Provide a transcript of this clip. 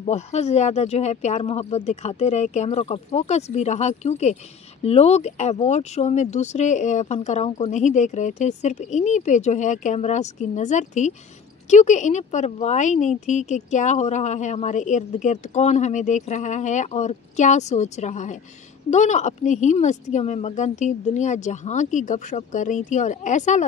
बहुत ज़्यादा जो है प्यार मोहब्बत दिखाते रहे, कैमरों का फोकस भी रहा, क्योंकि लोग अवार्ड शो में दूसरे फनकाराओं को नहीं देख रहे थे, सिर्फ इन्हीं पे जो है कैमरास की नज़र थी, क्योंकि इन्हें परवाह ही नहीं थी कि क्या हो रहा है हमारे इर्द गिर्द, कौन हमें देख रहा है और क्या सोच रहा है। दोनों अपनी ही मस्तियों में मगन थी, दुनिया जहां की गपशप कर रही थी और ऐसा।